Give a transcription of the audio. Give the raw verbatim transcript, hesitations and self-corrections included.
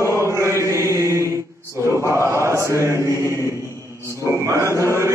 सुहासिनी सुमधुर।